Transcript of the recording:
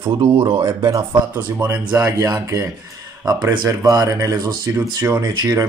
Futuro. E ben ha fatto Simone Inzaghi anche a preservare nelle sostituzioni Ciro.